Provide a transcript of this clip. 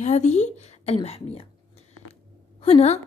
هذه المحمية. هنا.